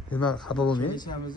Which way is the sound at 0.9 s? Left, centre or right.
Centre.